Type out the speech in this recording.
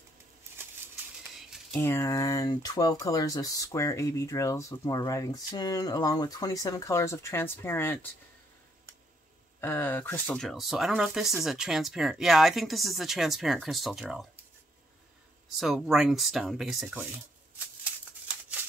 And 12 colors of square AB drills with more arriving soon, along with 27 colors of transparent crystal drills. So I don't know if this is a transparent. Yeah, I think this is the transparent crystal drill. So rhinestone, basically.